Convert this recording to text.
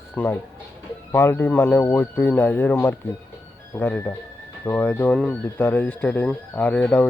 নাই, পাল্টি মানে ওই তুই নাই এরম আর কি গাড়িটা। তো এই দেখুন ভিতরে স্টার্টিং, আর এটা।